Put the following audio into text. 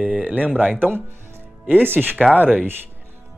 lembrar. Então, esses caras,